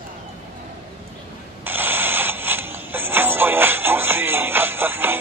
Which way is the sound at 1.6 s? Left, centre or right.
Right.